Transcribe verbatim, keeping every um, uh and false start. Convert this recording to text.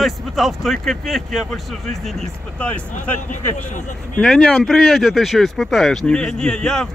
Испытал в той копейке, я больше в жизни не испытаю, испытать не хочу. Не-не, он приедет еще, испытаешь. Не, не, я.